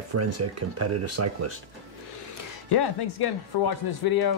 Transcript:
Friends at Competitive Cyclist. Yeah, thanks again for watching this video.